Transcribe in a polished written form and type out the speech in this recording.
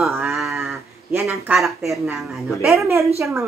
Yan ang karakter ng ano. Pero meron siyang mga